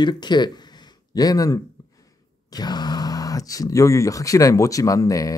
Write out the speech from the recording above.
이렇게 얘는 야, 여기 확실하게 모찌 맞네.